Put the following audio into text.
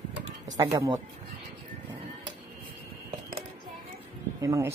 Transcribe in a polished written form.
Basta gamot. Ayan. May mga